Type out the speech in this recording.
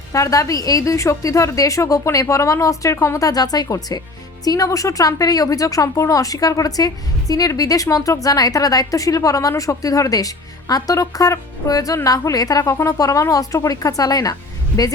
তার দাবি, এই দুই শক্তিধর দেশও গোপনে পরমাণু অস্ত্রের ক্ষমতা যাচাই করছে। চীন অবশ্য ট্রাম্পের এই অভিযোগ সম্পূর্ণ অস্বীকার করেছে। চীনের বিদেশ মন্ত্রক জানায়, তারা দায়িত্বশীল পরমাণু শক্তিধর দেশ। আত্মরক্ষার প্রয়োজন না হলে তারা কখনো পরমাণু অস্ত্র পরীক্ষা চালায় না। বেজিং।